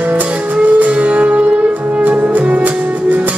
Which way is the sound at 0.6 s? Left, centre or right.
Right.